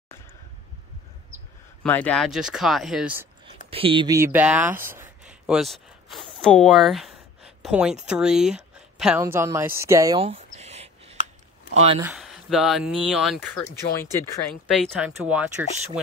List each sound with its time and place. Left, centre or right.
1.8 s speech: centre
3.7 s speech: centre
12.0 s speech: centre